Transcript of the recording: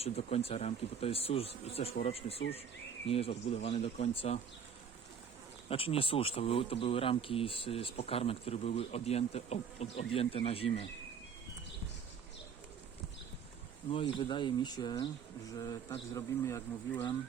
Do końca ramki, bo to jest susz, zeszłoroczny susz, nie jest odbudowany do końca. Znaczy nie susz, to były ramki z pokarmem, które były odjęte na zimę. No i wydaje mi się, że tak zrobimy, jak mówiłem.